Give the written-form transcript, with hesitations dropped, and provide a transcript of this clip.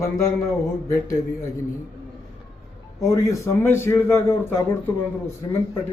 ಬಂದಾಗ ನಾವು ಹೋಗಿ ಭೇಟಿ ಆಗಿನಿ. ಅವರಿಗೆ ಸಮಸ್ಯೆ ಹೇಳಿದಾಗ ಅವ್ರು ತಾಬಡ್ತು ಬಂದರು. ಶ್ರೀಮಂತ್ ಪಾಟೀಲ್.